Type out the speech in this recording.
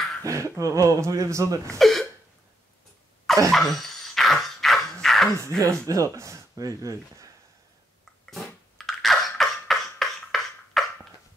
Wow, moet even zonder... Stil, stil. Wait, wait.